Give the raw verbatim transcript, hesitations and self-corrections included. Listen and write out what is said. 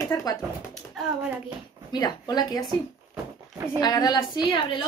Está el cuatro. Ah, vale, aquí. Mira, ponla aquí así. Sí, sí. Agárrala así, ábrelo.